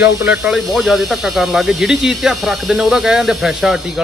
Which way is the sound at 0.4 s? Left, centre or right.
Centre.